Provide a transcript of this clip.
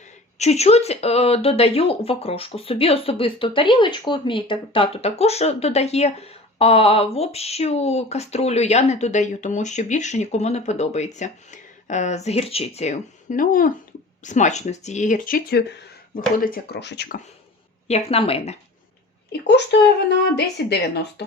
Чуть-чуть додаю в окрошку. Собі особисто тарілочку, мій тато також додає, а в общу каструлю я не додаю, тому що більше нікому не подобається з гірчицею. Ну, смачно з цією гірчицею виходить окрошечка, як на мене. І коштує вона 10,90.